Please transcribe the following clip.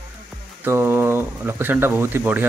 ତ ଲୋକେସନଟା ବହୁତ ହି ବଢ଼ିଆ।